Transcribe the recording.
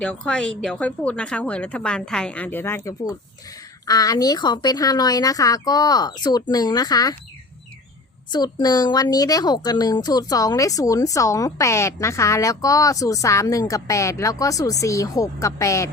เดี๋ยวค่อยพูดนะคะหวยรัฐบาลไทยอ่ะเดี๋ยวนาคจะพูด อันนี้ของเป็นฮานอยนะคะ ก็สูตรหนึ่งนะคะ สูตรหนึ่งวันนี้ได้6กับ1สูตร2ได้0 2 8นะคะ แล้วก็สูตร3 1กับ8แล้วก็สูตร4 6กับ8